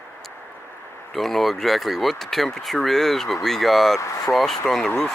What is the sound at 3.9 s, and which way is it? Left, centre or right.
Speech, left.